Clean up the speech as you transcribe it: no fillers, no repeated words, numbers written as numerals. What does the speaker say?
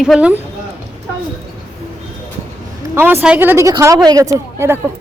কি বললাম, আমার সাইকেলের দিকে খারাপ হয়ে গেছে, এ দেখো।